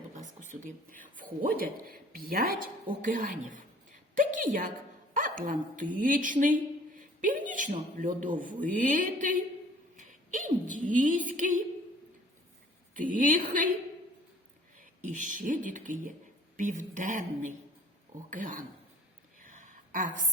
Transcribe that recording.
Будь ласка, сюди. Входять п'ять океанів, такі як Атлантичний, Північно-Льодовитий, Індійський, Тихий. І ще, дітки, є Південний океан. А